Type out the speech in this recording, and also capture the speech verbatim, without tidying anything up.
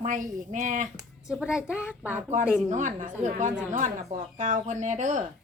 ไม่อีกแน่ สิบ่ได้จักบาท ก่อน เต็ม สินอนนะเออก่อนสินอนนะบอกกล่าวเพิ่นแน่เด้อ